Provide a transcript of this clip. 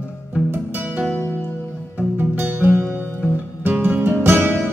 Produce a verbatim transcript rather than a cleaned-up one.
(no speech)